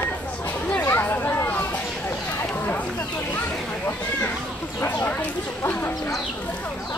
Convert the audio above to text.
那人来了，那人来了。